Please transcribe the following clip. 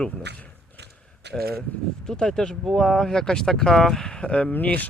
Równać. Tutaj też była jakaś taka mniejsza.